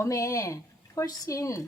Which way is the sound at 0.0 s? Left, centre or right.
Left.